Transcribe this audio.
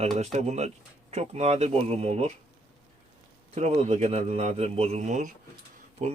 Arkadaşlar bunlar çok nadir bozulma olur. Trafoda da genelde nadir bozulma olur.